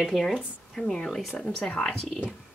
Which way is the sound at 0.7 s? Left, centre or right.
Centre.